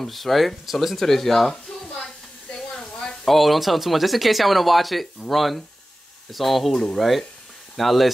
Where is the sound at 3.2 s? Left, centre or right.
Centre.